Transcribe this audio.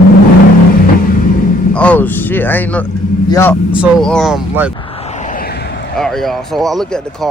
Oh shit, I ain't no y'all. So like, all right, y'all. So I looked at the car.